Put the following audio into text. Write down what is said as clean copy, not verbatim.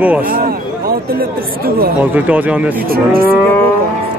Bo'g'oz. 6 litr suti bor. 6 litr hozir yonida suti bor.